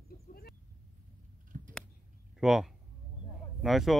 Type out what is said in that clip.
좋아. Nice.